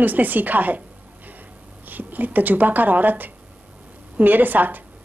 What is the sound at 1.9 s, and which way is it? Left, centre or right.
Speech, right.